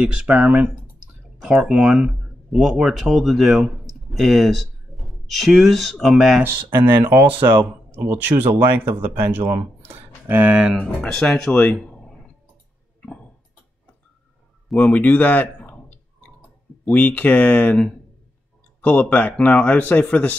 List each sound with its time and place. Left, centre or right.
0.4 s speech: centre
7.1 s a man's voice: right
10.5 s speech: centre
10.8 s speech: centre
11.5 s a sound: centre
14.8 s a sound: left
16.8 s speech: left
18.8 s speech: left